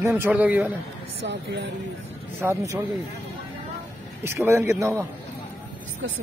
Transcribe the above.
कितने में छोड़ दोगे ये वाला? 7,000 में। 7 में छोड़ दोगे। इसका वजन कितना होगा? इसका।